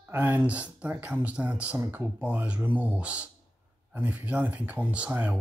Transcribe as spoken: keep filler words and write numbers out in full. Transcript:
And that comes down to something called buyer's remorse. And if you've done anything on sale,